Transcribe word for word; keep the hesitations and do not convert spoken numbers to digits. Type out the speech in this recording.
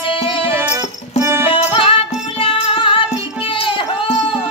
फुलवा गुलाब के हो।